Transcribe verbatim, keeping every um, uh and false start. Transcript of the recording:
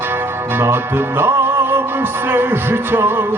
Над нами все життя.